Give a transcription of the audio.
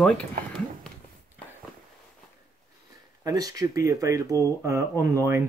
Like. And this should be available online.